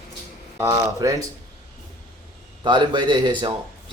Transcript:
Friends, తాలింపు అయితే వేసేసాం.